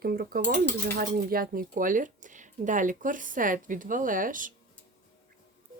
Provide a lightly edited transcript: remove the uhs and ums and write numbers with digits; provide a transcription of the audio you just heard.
Таким рукавом, дуже гарний м'ятний колір. Далі корсет від Валеш.